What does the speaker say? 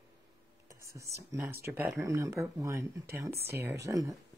This is master bedroom number 1 downstairs, and the